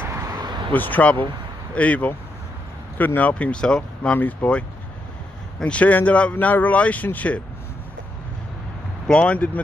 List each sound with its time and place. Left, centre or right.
0.2 s a sound: right
0.7 s speech: left
4.2 s speech: left
5.6 s speech: centre
9.0 s speech: centre